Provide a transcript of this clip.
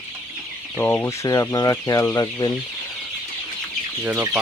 তো অবশ্যই আপনারা খেয়াল রাখবেন যেন।